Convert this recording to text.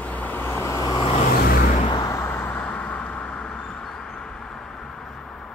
(no speech)